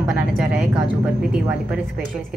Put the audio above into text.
बनाने जा रहे हैं काजू बर्फी दिवाली पर स्पेशल। इसके।